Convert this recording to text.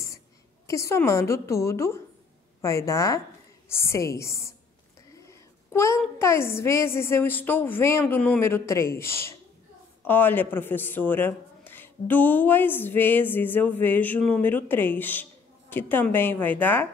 Que somando tudo vai dar 6. Quantas vezes eu estou vendo o número 3? Olha, professora, duas vezes eu vejo o número 3, que também vai dar